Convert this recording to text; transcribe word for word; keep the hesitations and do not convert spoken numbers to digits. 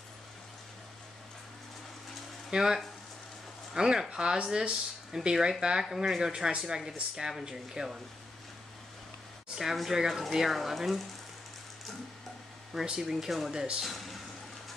You know what? I'm gonna pause this and be right back. I'm gonna go try and see if I can get the scavenger and kill him. Scavenger, I got the V R eleven. We're gonna see if we can kill him with this.